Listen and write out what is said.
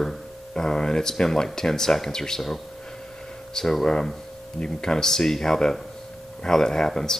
And it's been like 10 seconds or so. So you can kind of see how that happens.